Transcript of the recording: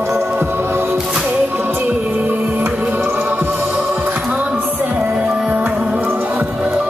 Take a deep, calm yourself.